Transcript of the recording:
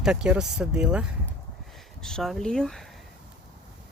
Так я розсадила шавлію.